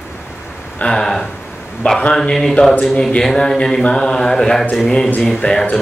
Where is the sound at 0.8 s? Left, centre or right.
Centre.